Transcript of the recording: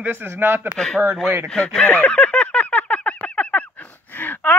This is not the preferred way to cook an egg.